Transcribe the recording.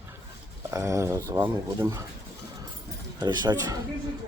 З вами будемо рішати.